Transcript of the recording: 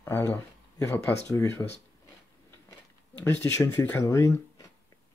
Alter, ihr verpasst wirklich was. Richtig schön viel Kalorien.